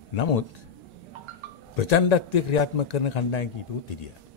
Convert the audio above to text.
නමුත් ප්‍රචණ්ඩත්වය ක්‍රියාත්මක කරන කණ්ඩායම් කීපයකුත් හිටියා.